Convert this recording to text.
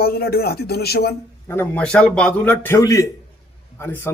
बाजूला ठेवून हाती धनुष्यबाण. आणि मशाल बाजूला ठेवली आहे आणि.